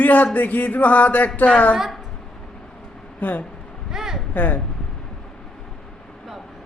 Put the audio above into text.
দুই হাত দেখি, তুমি হাত একটা। হাত। হ্যাঁ। হ্যাঁ। হ্যাঁ। বাবা।